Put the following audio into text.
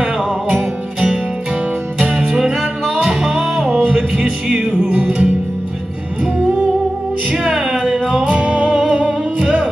That's when I long to kiss you with the moon shining on.